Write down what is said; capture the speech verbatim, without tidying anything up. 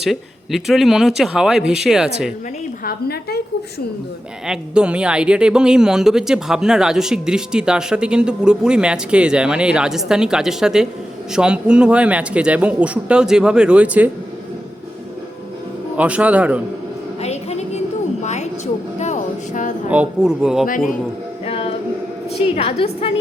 Literally মনে হচ্ছে হাওয়ায় ভেসে আছে। মানে এই ভাবনাটাই খুব সুন্দর। একদম এই আইডিয়াটা এবং এই মণ্ডপের যে ভাবনা, রাজসিক দৃষ্টি, তার সাথে কিন্তু পুরোপুরি ম্যাচ খেয়ে যায়। মানে এই রাজস্থানি কাজের সাথে সম্পূর্ণভাবে ম্যাচ খেয়ে যায় এবং ওষুধটাও যেভাবে রয়েছে অসাধারণ। আর এখানে কিন্তু মায়ের চোখটা অসাধারণ, অপূর্ব, অপূর্ব। মানে, আহ, সেই রাজস্থানি।